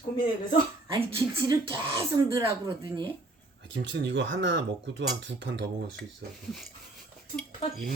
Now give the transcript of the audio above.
고민해 그래서. 아니 김치를 계속 넣으라 그러더니. 아, 김치는 이거 하나 먹고도 한 두 판 더 먹을 수 있어. 두 판.